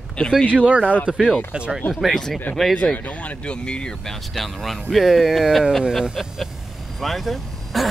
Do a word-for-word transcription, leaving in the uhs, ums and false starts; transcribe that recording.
The things you learn out at the field. That's right. Amazing, amazing. I don't want to do a meteor bounce down the runway. Yeah, yeah, yeah. Flying today?